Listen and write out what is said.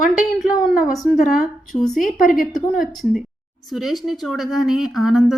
వంట ఇంట్లో ఉన్న వసుంధర చూసి పరిగెత్తుకుని వచ్చింది. సురేష్ని చూడగానే ఆనంద.